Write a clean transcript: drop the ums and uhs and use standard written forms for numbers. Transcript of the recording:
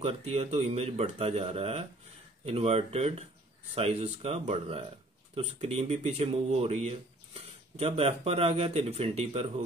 करती है तो इमेज बढ़ता जा रहा है, इन्वर्टेड साइज उसका बढ़ रहा है, तो स्क्रीन भी पीछे मूव हो रही है। जब F पर आ गया तो इन्फिनिटी पर हो।